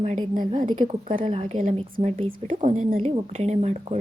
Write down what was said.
ಮಾಡಿದ್ನಲ್ವ, ಅದಕ್ಕೆ ಕುಕ್ಕರಲ್ಲಿ ಹಾಗೆ ಎಲ್ಲ ಮಿಕ್ಸ್ ಮಾಡಿ ಬೇಯಿಸ್ಬಿಟ್ಟು ಕೊನೆಯಲ್ಲಿ ಒಗ್ಗರಣೆ ಮಾಡ್ಕೊಳ್ಳಿ.